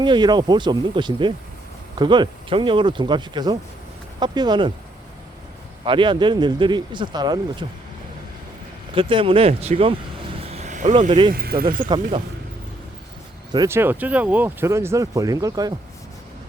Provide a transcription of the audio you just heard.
경력이라고 볼 수 없는 것인데 그걸 경력으로 둔갑시켜서 합격하는 말이 안 되는 일들이 있었다라는 거죠. 그 때문에 지금 언론들이 떠들썩합니다. 도대체 어쩌자고 저런 짓을 벌린 걸까요?